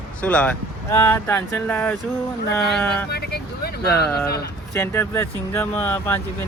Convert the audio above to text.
શું લાવે? આ તાનસેન લાવ્યો છું ને સેન્ટર પ્લસ સિંગમ 5 રૂપિયા.